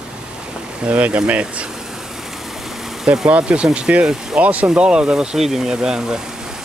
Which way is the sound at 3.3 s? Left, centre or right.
Right.